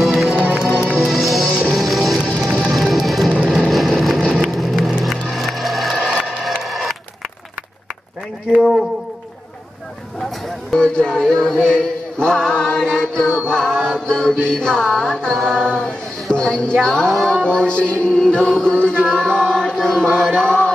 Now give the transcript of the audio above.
Thank you. जय हे भारत भाग्य विधाता, पंजाब सिंधु गुजरात।